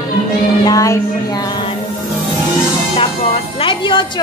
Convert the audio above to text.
Live mo yan. Tapos, live YouTube.